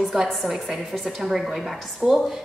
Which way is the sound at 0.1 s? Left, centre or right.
Centre.